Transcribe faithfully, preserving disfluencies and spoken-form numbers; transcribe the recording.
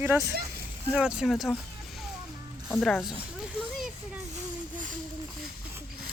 Raz załatwimy to od razu. Mogę jeszcze raz.